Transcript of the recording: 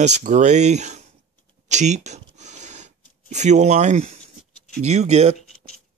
This gray cheap fuel line, you get